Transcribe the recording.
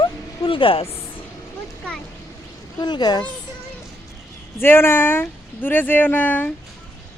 ফুল গাছ, ফুল গাছ। যেও না, দূরে যেও না।